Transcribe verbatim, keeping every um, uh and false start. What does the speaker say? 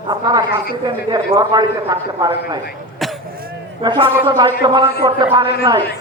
আপনারা শান্তিতে নিজের ঘর বাড়িতে থাকতে পারেন নাই, পেশাগত দায়িত্ব পালন করতে পারেন নাই।